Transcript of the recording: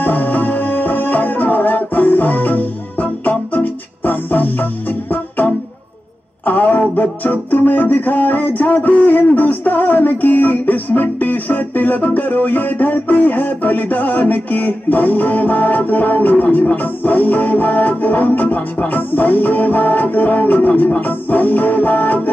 आओ बच्चों तुम्हें दिखाए झांकी हिंदुस्तान की, इस मिट्टी से तिलक करो ये धरती है बलिदान की। वंदे मातरम, वंदे मातरम, वंदे मातरम, वंदे मातरम।